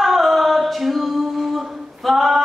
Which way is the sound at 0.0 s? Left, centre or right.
Centre.